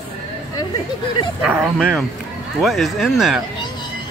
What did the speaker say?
Oh man, what is in that?